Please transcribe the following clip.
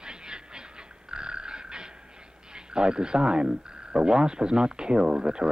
By design, the wasp has not killed the